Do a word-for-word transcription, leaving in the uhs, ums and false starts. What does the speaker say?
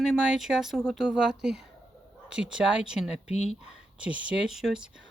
Немає часу готувати, чи чай, чи напій, чи ще щось.